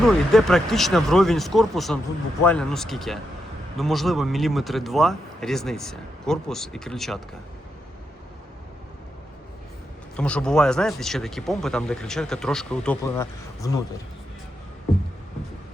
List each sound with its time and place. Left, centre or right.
0.0 s speech: centre
10.2 s speech: centre